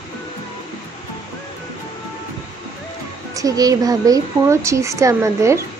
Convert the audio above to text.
ঠিক এইভাবেই পুরো চিজটা আমাদের।